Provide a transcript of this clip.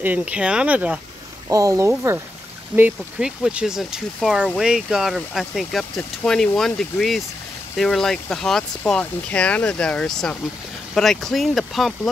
In Canada, all over. Maple Creek, which isn't too far away, got, I think, up to 21 degrees. They were like the hot spot in Canada or something. But I cleaned the pump.